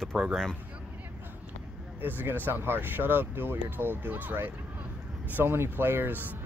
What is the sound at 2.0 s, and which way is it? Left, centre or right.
Speech, right.